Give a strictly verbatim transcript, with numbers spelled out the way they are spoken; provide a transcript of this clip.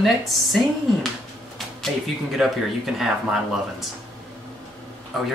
Next scene. Hey, if you can get up here, you can have my lovin's. Oh, you're